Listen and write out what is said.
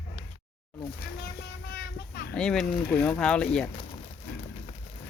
อันนี้เป็นขุยมะพร้าวละเอียด